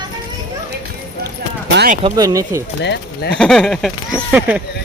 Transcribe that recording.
કાંઈ ખબર નથી. લે લે.